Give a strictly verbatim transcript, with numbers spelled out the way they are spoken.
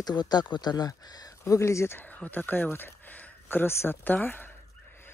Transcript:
Вот так вот она выглядит. Вот такая вот красота.